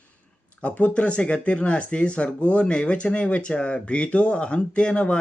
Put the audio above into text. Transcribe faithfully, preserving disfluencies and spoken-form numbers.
అపుత్రస్య గతిర్నాస్తి స్వర్గో నైవచ నైవచ భీతో అహంతేన.